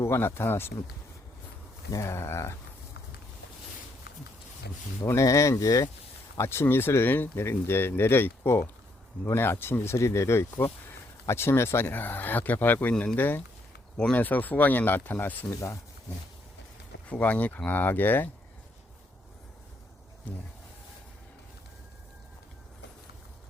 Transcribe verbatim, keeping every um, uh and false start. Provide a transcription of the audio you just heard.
가 나타났습니다. 야, 논에 이제 아침 이슬 내려, 이제 내려 있고, 논에 아침 이슬이 내려 있고, 아침 햇살이 이렇게 밝고 있는데 몸에서 후광이 나타났습니다. 예. 후광이 강하게. 예.